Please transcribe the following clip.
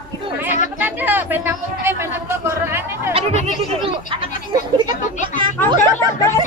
Ayo cepetan deh, bentang putih, bentang gorokane deh. Aduh.